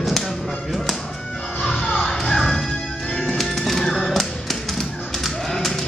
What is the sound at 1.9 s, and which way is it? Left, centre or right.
Music, centre.